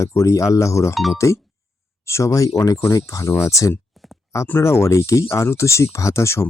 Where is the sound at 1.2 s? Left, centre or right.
Left.